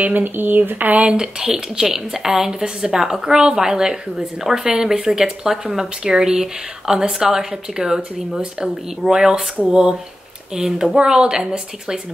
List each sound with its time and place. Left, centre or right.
0.0 s speech: right
1.1 s a woman's voice: centre